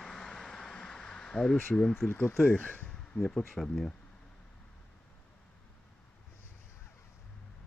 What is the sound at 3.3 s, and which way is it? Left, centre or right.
Speech, centre.